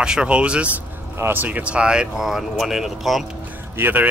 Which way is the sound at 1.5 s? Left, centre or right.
Right.